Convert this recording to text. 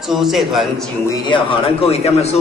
主社团上位了吼，咱各位点仔。